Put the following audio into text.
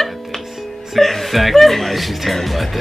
At this. It's exactly why she's terrible at this.